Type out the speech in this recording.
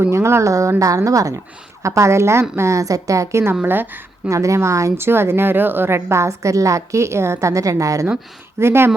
കുഞ്ഞുങ്ങളുള്ളത് കൊണ്ടാണെന്ന് പറഞ്ഞു. അപ്പോൾ അതെല്ലാം സെറ്റാക്കി നമ്മൾ അതിനെ വാങ്ങിച്ചു. അതിനെ ഒരു റെഡ് ബാസ്ക്കറ്റിലാക്കി തന്നിട്ടുണ്ടായിരുന്നു. ഇതിന്റെ.